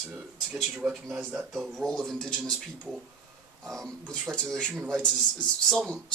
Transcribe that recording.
To get you to recognize that the role of indigenous people with respect to their human rights is seldom.